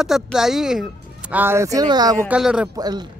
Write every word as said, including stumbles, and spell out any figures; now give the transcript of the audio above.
Hasta ahí a decirme, a buscarle el, el,